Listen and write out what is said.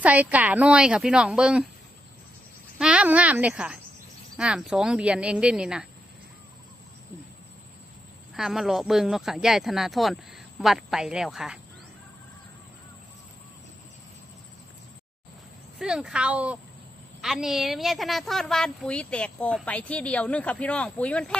ใส่กาน้อยค่ะพี่น้องเบิ่ง งามงามเลยค่ะ งาม 2 เดือนเองเด้นี่นะ พามาเลาะเบิ่งเนาะค่ะ ยายธนาธรวัดไปแล้วค่ะ ซึ่งเขาอันนี้ยายธนาธรหว่านปุ๋ยแตกกอไปทีเดียวนึงค่ะพี่น้อง ปุ๋ยมันแพ